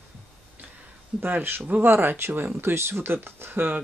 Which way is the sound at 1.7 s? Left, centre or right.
Right.